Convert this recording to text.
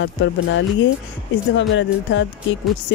पर बना लिए। इस दफ़ा मेरा दिल था कि कुछ से।